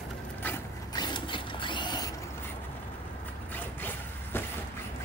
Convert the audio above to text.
(no speech)